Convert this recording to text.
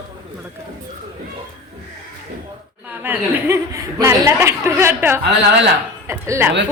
നല്ല തട്ട് കേട്ടോ. അതല്ല, അതല്ല. അല്ല.